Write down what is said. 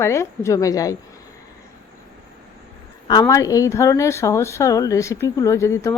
জমে যায়। আমার এই ধরনের সহজ সরল রেসিপিগুলো যদি তোমার